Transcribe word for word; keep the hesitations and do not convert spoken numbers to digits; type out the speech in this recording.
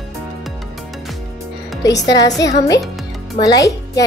तो इस तरह से हमें मलाई या।